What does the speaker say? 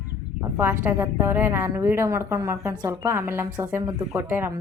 ಅವ್ರು ಫಾಸ್ಟಾಗಿ ಹತ್ತವ್ರೆ. ನಾನು ವೀಡಿಯೋ ಮಾಡ್ಕೊಂಡು ಮಾಡ್ಕೊಂಡು ಸ್ವಲ್ಪ ಆಮೇಲೆ ನಮ್ಮ ಸೊಸೆ ಮುದ್ದು ಕೊಟ್ಟೆ. ನಮ್ಮ.